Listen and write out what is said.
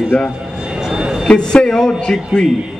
Che sei oggi qui.